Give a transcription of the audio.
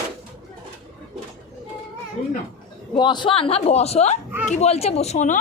বসো আনহা, বসো, কি বলছে শোনো।